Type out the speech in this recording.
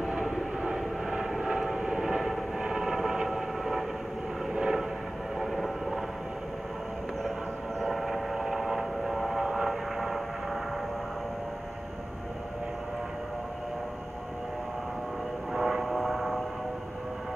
(no speech)